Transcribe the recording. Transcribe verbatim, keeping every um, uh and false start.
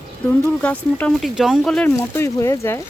ধুন্দুল গাছ মোটামুটি জঙ্গলের মতোই হয়ে যায়।